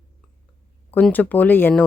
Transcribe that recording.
கொஞ்சம் போல் எண்ணெய்.